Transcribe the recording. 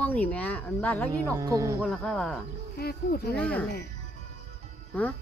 วงนี่แหม อันบ้านเราอยู่นอกทุ่งพุ่นล่ะค่ะว่า ค่าครูเท่าไหร่ล่ะแม่ ฮะ